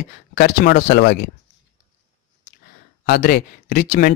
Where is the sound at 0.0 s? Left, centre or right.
Left.